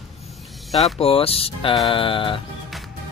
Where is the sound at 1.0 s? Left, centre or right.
Left.